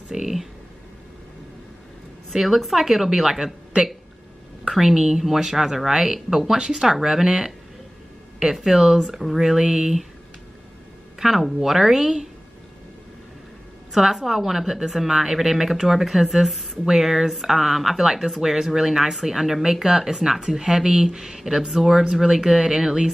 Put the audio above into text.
See, it looks like it'll be like a thick, creamy moisturizer, right? But once you start rubbing it, it feels really kind of watery. So that's why I want to put this in my everyday makeup drawer, because this wears, I feel like this wears really nicely under makeup. It's not too heavy. It absorbs really good, and it leaves